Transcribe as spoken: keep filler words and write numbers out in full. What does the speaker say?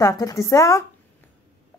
تلت ساعة.